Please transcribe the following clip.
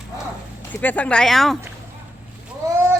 สิไปทางใดเอา โอ้